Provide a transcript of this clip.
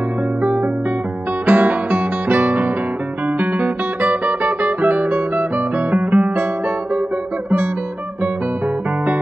(no speech)